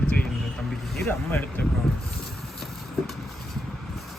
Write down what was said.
இந்த தம்பிக்கு இரு, அம்மா எடுத்து வைப்பாங்க.